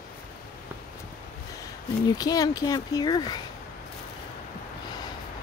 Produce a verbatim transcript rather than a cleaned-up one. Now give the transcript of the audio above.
And you can camp here.